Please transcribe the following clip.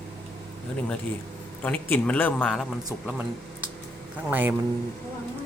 เหลือ1 นาที ตอนนี้กลิ่นมันเริ่มมาแล้วมันสุกแล้วมัน ข้างในมัน